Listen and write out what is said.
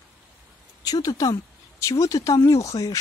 Чё ты там? Чего ты там нюхаешь?